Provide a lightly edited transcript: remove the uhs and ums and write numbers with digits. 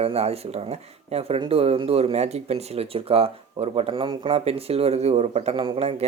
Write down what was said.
வந்து ஆதி சொல்கிறாங்க, என் ஃப்ரெண்டு வந்து ஒரு மேஜிக் பென்சில் வச்சுருக்கா, ஒரு பட்டன் அமுக்குனா பென்சில் வருது, ஒரு பட்டன் அமுக்குனா.